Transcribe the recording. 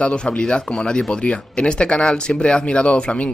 Su habilidad como nadie podría. En este canal siempre he admirado a Doflamingo.